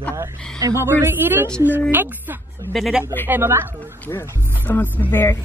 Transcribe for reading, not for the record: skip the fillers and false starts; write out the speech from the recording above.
And what were we eating? Eggs Benedict. Hey, Mama. Yeah. Someone's very